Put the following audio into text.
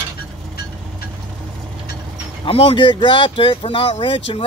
I'm gonna get griped at for not wrenching.